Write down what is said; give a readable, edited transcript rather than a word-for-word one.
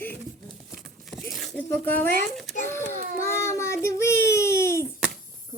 Розпаковуємо. Мама, дивись!